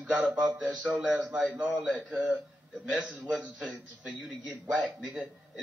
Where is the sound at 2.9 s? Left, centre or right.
Centre.